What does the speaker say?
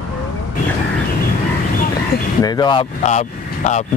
नहीं तो आप।